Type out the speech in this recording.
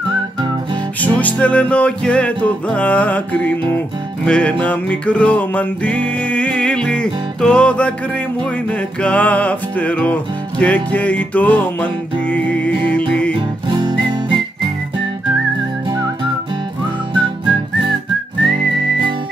Σου στέλνω και το δάκρυ μου με ένα μικρό μαντίλι, το δάκρυ μου είναι καυτερό και καίει το μαντίλι.